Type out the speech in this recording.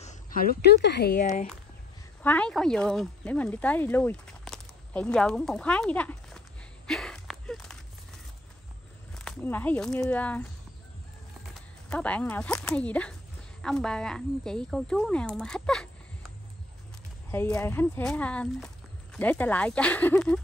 Hồi lúc trước thì khoái có vườn để mình đi tới đi lui, hiện giờ cũng còn khoái vậy đó. Nhưng mà ví dụ như có bạn nào thích hay gì đó, ông bà anh chị cô chú nào mà thích á, thì Khánh sẽ để tay lại cho.